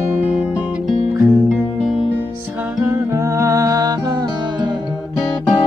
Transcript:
그 사람.